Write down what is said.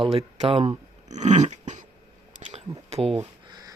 Але там по